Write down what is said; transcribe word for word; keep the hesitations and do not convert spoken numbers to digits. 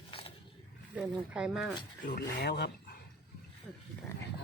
เดินของใครมั่ง หลุดแล้วครับ